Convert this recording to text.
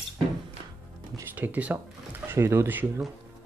Just take this out, show you the other shoe as well.